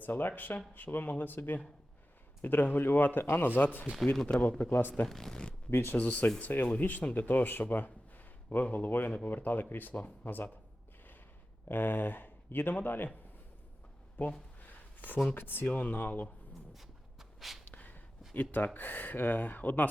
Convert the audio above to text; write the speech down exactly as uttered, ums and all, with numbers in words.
Легше, щоб ви могли собі відрегулювати, а назад, відповідно, треба прикласти більше зусиль. Це є логічним для того, щоб ви головою не повертали крісло назад. Е, їдемо далі по функціоналу. І так, е, одна.